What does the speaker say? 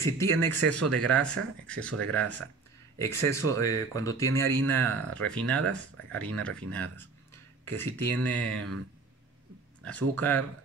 Si tiene exceso de grasa, exceso de grasa. Exceso, cuando tiene harinas refinadas, harinas refinadas. Que si tiene azúcar.